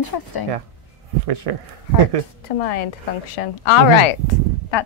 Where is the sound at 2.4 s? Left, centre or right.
Left.